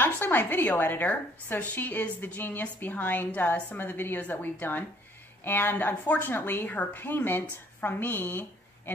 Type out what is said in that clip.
Actually my video editor, so she is the genius behind some of the videos that we've done. And unfortunately, her payment from me in